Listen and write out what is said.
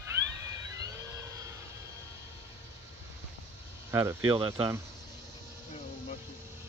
How'd it feel that time? Yeah, a little mushy.